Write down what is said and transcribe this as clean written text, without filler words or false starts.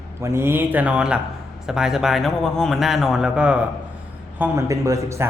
วันนี้จะนอนหลับสบายๆเนาะเพราะว่าห้องมันน่านอนแล้วก็ ห้องมันเป็นเบอร์